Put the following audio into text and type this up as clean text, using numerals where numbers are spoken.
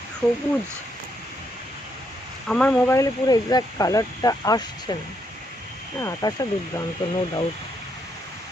সবুজ। আমার মোবাইলে পুরো এক্স্যাক্ট কালারটা আসছে না। হ্যাঁ, আকাশটা দুর্দান্ত, নো ডাউট।